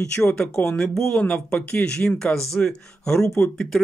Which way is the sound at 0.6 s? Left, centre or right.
Left.